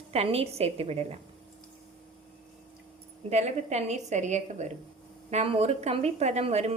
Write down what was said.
தண்ணீர் சேர்த்து விடலாம். இந்த அளவு தண்ணீர் சரியாக வரும். நாம் ஒரு கம்பி பதம் வரும்.